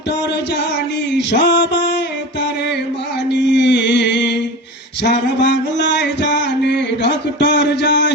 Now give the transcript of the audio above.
Doctor জানি সবাই তারে মানি, সারা বাংলায় জানে ডক্টর।